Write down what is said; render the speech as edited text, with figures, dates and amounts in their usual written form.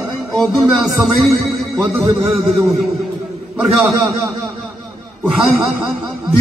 Oo dulmi aan samaynin waa dadka magaalada degan wey. Marka waxaan.